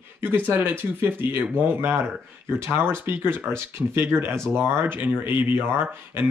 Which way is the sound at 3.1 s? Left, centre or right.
Right.